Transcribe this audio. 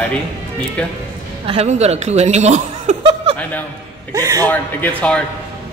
Heidi, Mika? I haven't got a clue anymore. I know. It gets hard. It gets hard.